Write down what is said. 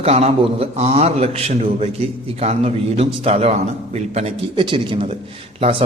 കാണാൻ പോകുന്നത് 6 ലക്ഷം രൂപയ്ക്ക് ഈ കാണുന്ന വീടും സ്ഥലമാണ് വിൽപ്പനയ്ക്ക് വെച്ചിരിക്കുന്നത്. എല്ലാ.